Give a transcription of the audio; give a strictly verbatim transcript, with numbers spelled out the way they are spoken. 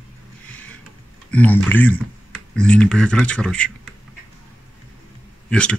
Но, блин, мне не поиграть, короче. Если